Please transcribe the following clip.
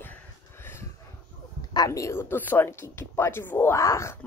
Amigo do Sonic que pode voar.